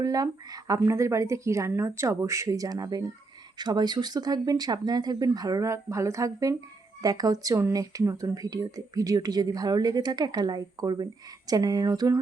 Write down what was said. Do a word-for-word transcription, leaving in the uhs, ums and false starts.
করলাম। আপনাদের বাড়িতে কী রান্না হচ্ছে অবশ্যই জানাবেন। সবাই সুস্থ থাকবেন, সাবধানে থাকবেন, ভালো ভালো থাকবেন। দেখা হচ্ছে অন্য একটি নতুন ভিডিওতে। ভিডিওটি যদি ভালো লেগে থাকে একটা লাইক করবেন। চ্যানেলে নতুন।